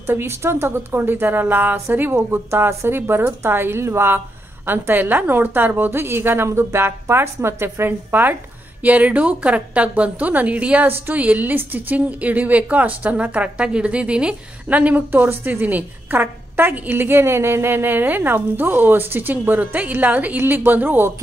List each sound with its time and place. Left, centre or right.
0.0 s a woman's voice: right